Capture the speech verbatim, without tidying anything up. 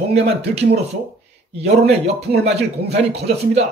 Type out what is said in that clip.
속내만 들킴으로써 여론의 역풍을 맞을 공산이 커졌습니다.